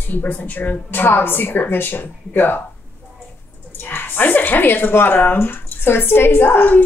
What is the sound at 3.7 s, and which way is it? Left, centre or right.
A woman's voice, left.